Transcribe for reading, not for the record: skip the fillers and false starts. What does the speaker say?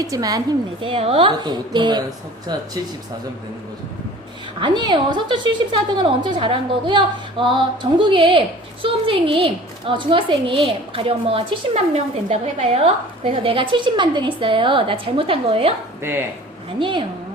지만 힘내세요. 이것도 못하면 석차 74점 되는 거죠. 아니에요. 석차 74등은 엄청 잘한 거고요. 전국에 수험생이, 중학생이 가령 뭐 70만 명 된다고 해봐요. 그래서 내가 70만 등 했어요. 나 잘못한 거예요? 네. 아니에요.